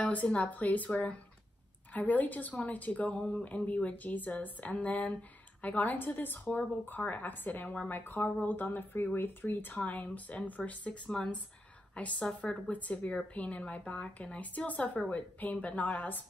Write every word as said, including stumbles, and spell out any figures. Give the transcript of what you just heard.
I was in that place where I really just wanted to go home and be with Jesus. And then I got into this horrible car accident where my car rolled on the freeway three times, and for six months I suffered with severe pain in my back, and I still suffer with pain, but not as